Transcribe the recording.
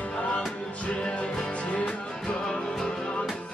I'm adrift in a boat on the